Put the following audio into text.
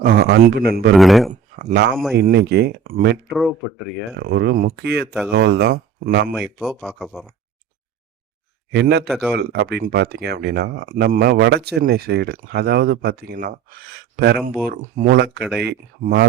அன்பு நண்பர்களே, நாம் இன்னைக்கு மெட்ரோ பற்றிய ஒரு முக்கிய தகவல் தான் நாம் இப்போ பார்க்க போகிறோம். என்ன தகவல் அப்படின்னு பார்த்தீங்க அப்படின்னா, நம்ம வடசென்னை சைடு, அதாவது பார்த்தீங்கன்னா பெரம்பூர், மூலக்கடை,